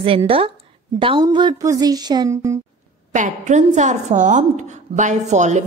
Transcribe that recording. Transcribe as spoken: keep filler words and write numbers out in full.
In the downward position. Patterns are formed by following.